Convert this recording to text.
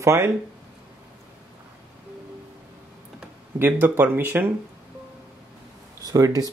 File, give the permission. So it is.